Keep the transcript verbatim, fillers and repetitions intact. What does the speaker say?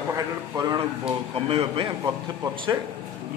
Carbohydrate ପରିମାଣ କମେଇବା ପାଇଁ ଆମେ ପଛେ।